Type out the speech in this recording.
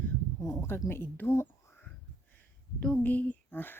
Oo, kag may ido. Dugi.